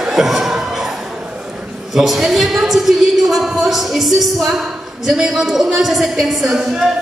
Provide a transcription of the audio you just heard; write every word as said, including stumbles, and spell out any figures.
Non, Un lien particulier nous rapproche et ce soir, j'aimerais rendre hommage à cette personne.